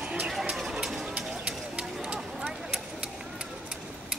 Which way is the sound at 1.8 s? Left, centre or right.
Centre.